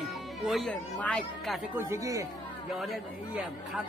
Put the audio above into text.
ওই মাইক কাছে কইছে কি যে ওদের ইয়ে।